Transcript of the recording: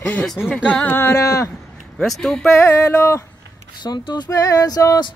Es tu cara, es tu pelo, son tus besos.